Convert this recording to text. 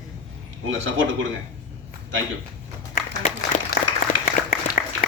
உங்கள் சப்போர்ட்டை கொடுங்க. Thank you.